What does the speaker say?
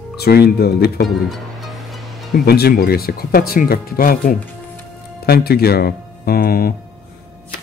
Join the Republic. 뭔지 모르겠어요. 컵받침 같기도 하고. Time to gear up.